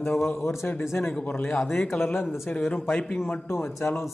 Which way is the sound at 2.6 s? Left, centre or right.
Left.